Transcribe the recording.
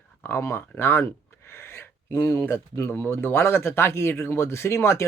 ஆமாம், நான் இங்கே இந்த உலகத்தை தாக்கிக்கிட்டு இருக்கும்போது சினிமா.